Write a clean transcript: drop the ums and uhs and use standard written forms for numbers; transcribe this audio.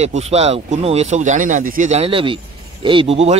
ପୁଷ୍ପା, କୁନୁ ଏସବୁ ଜାଣିନାହାନ୍ତି। ସିଏ ଜାଣିଲେ ବି ଏଇ ବୁବୁ ଭଳି।